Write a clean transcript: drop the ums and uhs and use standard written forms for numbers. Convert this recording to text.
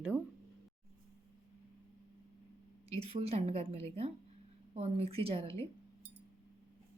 ಇದು ಫುಲ್ ತಣ್ಣಗಾದ್ಮೇಲೆ ಈಗ ಒಂದು ಮಿಕ್ಸಿ ಜಾರಲ್ಲಿ.